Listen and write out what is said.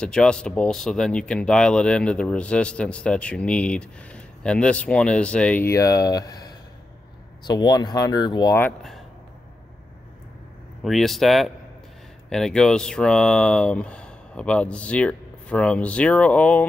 Adjustable, so then you can dial it into the resistance that you need. And this one is a 100 watt rheostat, and it goes from about 0